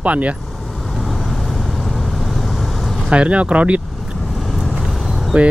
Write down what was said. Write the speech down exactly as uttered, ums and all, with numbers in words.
Ya. Akhirnya kredit.